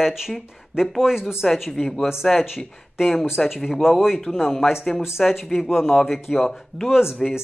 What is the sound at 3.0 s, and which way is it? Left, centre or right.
Speech, centre.